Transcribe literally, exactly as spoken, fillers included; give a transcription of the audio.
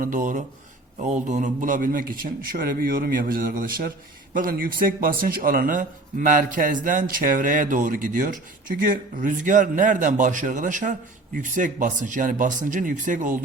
Doğru olduğunu bulabilmek için şöyle bir yorum yapacağız arkadaşlar. Bakın, yüksek basınç alanı merkezden çevreye doğru gidiyor. Çünkü rüzgar nereden başlıyor arkadaşlar? Yüksek basınç, yani basıncın yüksek olduğu.